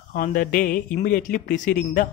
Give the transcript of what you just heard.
On the day immediately preceding the